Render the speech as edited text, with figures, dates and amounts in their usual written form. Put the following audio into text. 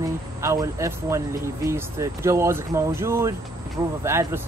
أو ال F1 اللي هي فيزتك، جوازك موجود، proof of address.